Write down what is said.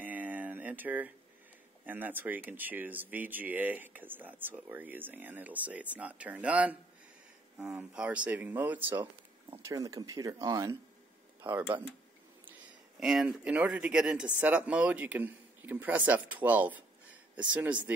And enter, and that's where you can choose VGA, because that's what we're using, and it'll say it's not turned on. Power saving mode, so I'll turn the computer on, power button. And in order to get into setup mode, you can press F12. As soon as